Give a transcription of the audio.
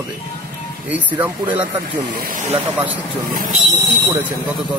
এই শ্রীরামপুর এলাকার জন্য, এলাকাবাসীর জন্য কি করেছেন গত 10